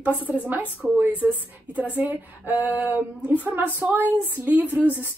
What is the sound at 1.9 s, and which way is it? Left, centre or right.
Speech, right.